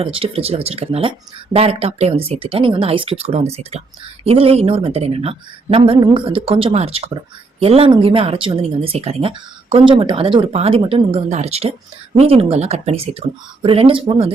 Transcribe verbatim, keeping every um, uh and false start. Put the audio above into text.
வச்சுட்டு ஃப்ரிட்ஜில் வச்சிருக்கிறதுனால டேரெக்டாக அப்படியே வந்து சேர்த்துட்டேன். நீங்கள் வந்து ஐஸ் க்யூப்ஸ் கூட வந்து சேர்த்துக்கலாம். இதில் இன்னொரு மெத்தட் என்னன்னா, நம்ம நுங்கு வந்து கொஞ்சமாக அரைச்சிக்க போகிறோம். எல்லா நுங்கையுமே அரைச்சி வந்து நீங்கள் வந்து சேர்க்காதீங்க. கொஞ்சம் மட்டும், அதாவது ஒரு பாதி மட்டும் நுங்கு வந்து அரைச்சிட்டு மீதி நுங்கெல்லாம் கட் பண்ணி சேர்த்துக்கணும். ஒரு ரெண்டு ஸ்பூன் வந்து.